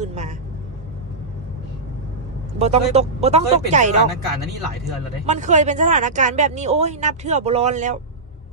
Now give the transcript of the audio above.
ນມາ. ບໍ່ຕ້ອງຕົກໃຈດອກ. ເຄີຍເປັນສະຖານະການອັນນີ້ຫຼາຍເທື່ອແລ້ວເດ້. ມັນເຄີຍເປັນສະຖານະການແບບນີ້ ໂອ້ຍ ນັບເທື່ອບໍ່ລອດແລ້ວ.